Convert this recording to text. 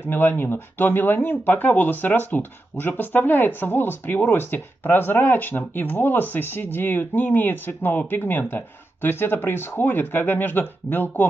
Меланину, то меланин, пока волосы растут, уже поставляется волос при его росте прозрачным, и волосы седеют, не имея цветного пигмента. То есть это происходит, когда между белком